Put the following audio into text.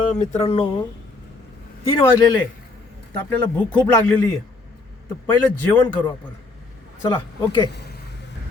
मित्रांनो, 3 वाजलेले, तर आपल्याला भूक खूप लागलेली आहे, तर पहिलं जेवण करू आपण. चला, ओके.